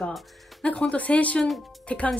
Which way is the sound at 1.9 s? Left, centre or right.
Left.